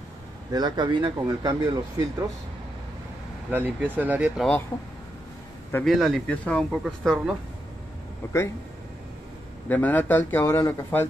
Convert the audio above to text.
De la cabina con el cambio de los filtros, la limpieza del área de trabajo, también la limpieza un poco externa, ¿ok? De manera tal que ahora lo que falta